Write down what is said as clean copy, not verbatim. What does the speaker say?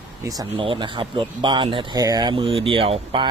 นิสสันโนตนะครับ รถบ้านแท้ๆ มือเดียวป้าย